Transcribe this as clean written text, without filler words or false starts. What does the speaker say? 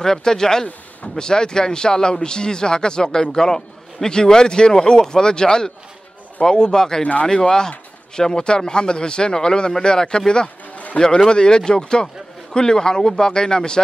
Reebta jecel masaajidka, insha Allahu dhishihiisa ha ka soo qayb galo. Ninkii waalidkii inuu wax u waqfado jecel waa ugu baaqaynaa. Anigoo ah Sheekh Mukhtaar Maxamed Xuseen oo culimmada Madheera ka mid ah iyo culimmada ila joogto kulli, waxaan ugu baaqaynaa.